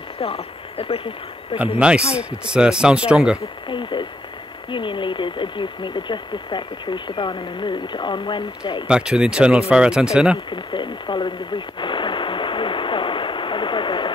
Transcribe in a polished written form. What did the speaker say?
And nice, it sounds stronger. Union leaders are due to meet the Justice Secretary Shabana Mahmood on Wednesday. Back to the internal ferrite antenna. Concerns following the recent attack on three staff by the brother of